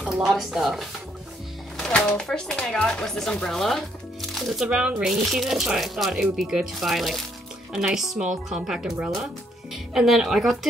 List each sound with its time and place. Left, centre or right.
0.0 s a sound: centre
0.3 s speech: centre
1.8 s speech: centre
4.6 s speech: centre
5.1 s speech: centre